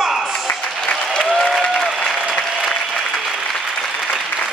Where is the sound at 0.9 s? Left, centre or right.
Left.